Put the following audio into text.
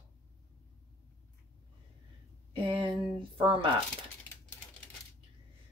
And Firm Up.